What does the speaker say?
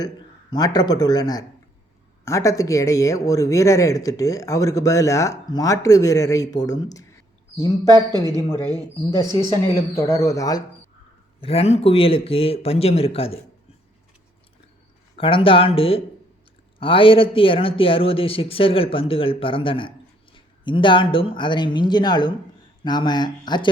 மாற்றப்பட்டுள்ளனர். ஆட்டத்துக்கு இடையே ஒரு வீரரை எடுத்துட்டு அவருக்கு பதிலாக மாற்று வீரரை போடும் இம்பேக்ட் விதிமுறை இந்த சீசனிலும் தொடர்வதால் ரன் குவியலுக்கு பஞ்சம் இருக்காது. கடந்த ஆண்டு 1260 சிக்சர்கள் பந்துகள் பறந்தன. இந்த ஆண்டும் அதனை மிஞ்சினாலும் நாம்.